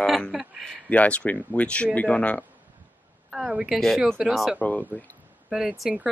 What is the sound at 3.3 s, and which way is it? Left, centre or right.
Speech, centre.